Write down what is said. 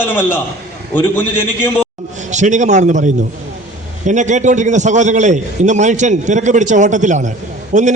അല്ല, ഒരു കുഞ്ഞ് ജനിക്കുമ്പോൾ ക്ഷണികമാണെന്ന് പറയുന്നു. എന്നെ കേട്ടുകൊണ്ടിരിക്കുന്ന സഹോദരങ്ങളെ, ഇന്ന് മനുഷ്യൻ തിരക്ക് പിടിച്ച ഓട്ടത്തിലാണ്. ഒന്നിന്.